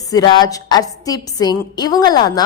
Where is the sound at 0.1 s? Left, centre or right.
Centre.